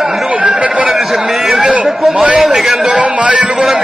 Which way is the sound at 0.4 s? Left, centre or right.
Right.